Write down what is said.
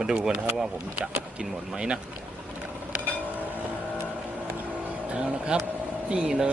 มาดูกันนะครับว่าผมจะกินหมดไหมนะ เอาละครับ นี่เลย